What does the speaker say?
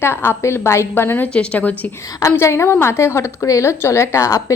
Apple bike বানানোর চেষ্টা করছি। আমি জানি না, আমার মাথায় হঠাৎ করে এলো, চলো একটা আপেল।